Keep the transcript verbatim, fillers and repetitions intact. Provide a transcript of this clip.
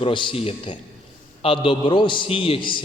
Сіяти, а добро сіється.